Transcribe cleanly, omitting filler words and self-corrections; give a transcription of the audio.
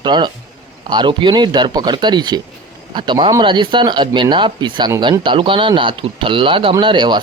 ત્રણ આરોપીઓની ધરપકડ કરી છે. આ તમામ રાજસ્થાન અજમેરના પિસાંગન તાલુકાના નાથુથલ્લા ગામના રહેવાસી.